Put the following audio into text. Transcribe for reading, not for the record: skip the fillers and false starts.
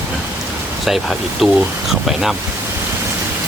ใส่ผักอีตู่เข้าไปนำ